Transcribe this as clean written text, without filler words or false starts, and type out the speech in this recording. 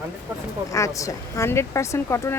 100% cotton. আচ্ছা, 100% কটনের।